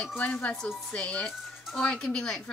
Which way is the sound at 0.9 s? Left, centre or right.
Centre.